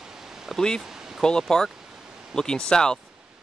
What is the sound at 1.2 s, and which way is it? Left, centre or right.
Speech, centre.